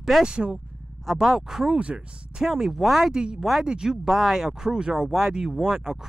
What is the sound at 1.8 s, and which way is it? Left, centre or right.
Speech, right.